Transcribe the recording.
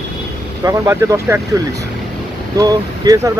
তো এখন বাজছে 10টা 41। তো কেএসআর।